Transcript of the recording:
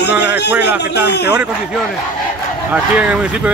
Una de las escuelas que están en peores condiciones aquí en el municipio de